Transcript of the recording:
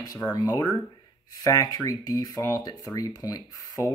Of our motor, factory default at 3.4.